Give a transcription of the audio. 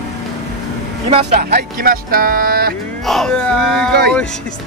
来ました。はい、来ました。すごい。美味しそう。